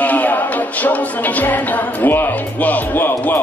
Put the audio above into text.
Wow.